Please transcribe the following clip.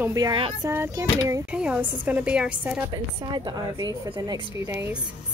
Gonna be our outside camping area. Hey y'all, this is gonna be our setup inside the RV for the next few days.